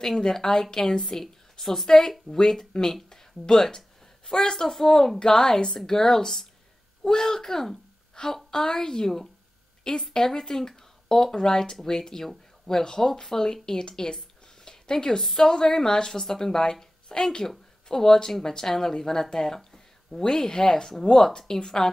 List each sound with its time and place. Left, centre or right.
0.0 s speech: centre